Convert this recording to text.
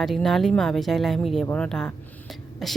ဒီနားလေးမှာပဲရိုက်လိုက်မိတယ်ပေါ့နော်။ဒါအ